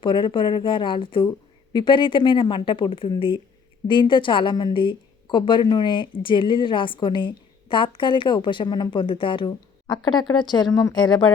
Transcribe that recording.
పొరలు పొరలుగా రాలుతూ విపరీతమైన మంట పుడుతుంది. దీంతో చాలామంది కొబ్బరి నూనె జెల్లీలు రాసుకొని తాత్కాలిక ఉపశమనం పొందుతారు. అక్కడక్కడ చర్మం.